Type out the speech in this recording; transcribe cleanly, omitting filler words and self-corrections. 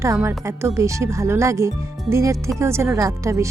আমার এত বেশি ভালো লাগে, দিনের থেকেও যেন রাতটা বেশি।